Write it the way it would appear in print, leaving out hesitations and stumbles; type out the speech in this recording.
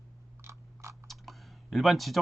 일반 지적